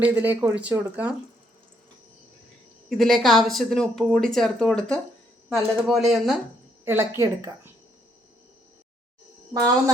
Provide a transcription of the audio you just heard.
ഇതിലേക്ക് ഒഴിച്ചു കൊടുക്കാം. ഇതിലേക്ക് ആവശ്യത്തിന് ഉപ്പ് കൂടി ചേർത്ത് കൊടുത്ത് നല്ലതുപോലെ ഒന്ന് ഇളക്കിയെടുക്കാം. മാവ്.